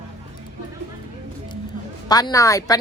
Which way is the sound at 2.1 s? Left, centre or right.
Centre.